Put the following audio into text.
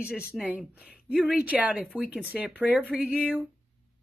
Jesus' name. You reach out if we can say a prayer for you.